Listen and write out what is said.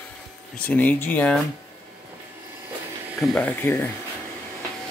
It's an AGM. Come back here.